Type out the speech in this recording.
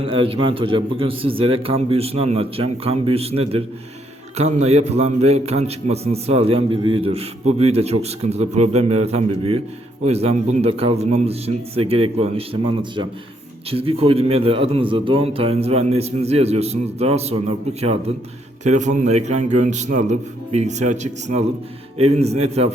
Ercüment Hoca. Bugün sizlere kan büyüsünü anlatacağım. Kan büyüsü nedir? Kanla yapılan ve kan çıkmasını sağlayan bir büyüdür. Bu büyü de çok sıkıntılı, problem yaratan bir büyü. O yüzden bunu da kaldırmamız için size gerekli olan işlemi anlatacağım. Çizgi koyduğum yerde adınızı, doğum tarihinizi ve anne isminizi yazıyorsunuz. Daha sonra bu kağıdın telefonla ekran görüntüsünü alıp, bilgisayar çıktısını alıp evinizin etrafına